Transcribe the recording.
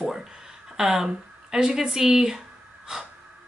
As you can see,